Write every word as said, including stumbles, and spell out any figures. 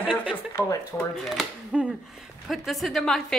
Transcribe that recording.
Just pull it towards him. Put this into my face.